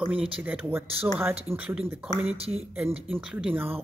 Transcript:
Community that worked so hard, including the community and including our